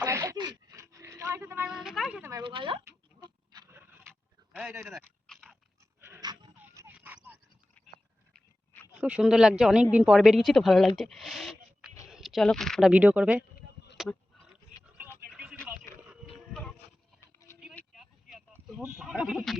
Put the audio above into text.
খুব সুন্দর লাগছে, অনেক দিন পর বেরিয়েছি তো ভালো লাগছে। চলো ওরা ভিডিও করবে।